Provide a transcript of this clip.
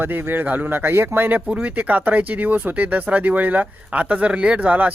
वेळ घालू नका. एक महिन्यापूर्वी ते कातरायचे दिवस होते दसरा दिवाळीला. आता जर लेट झाला.